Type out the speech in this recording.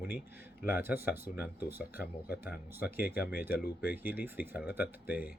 munirājassa suṇantu saggamokkhadaṃ. Sagge kāme ca rūpe girisikharataṭe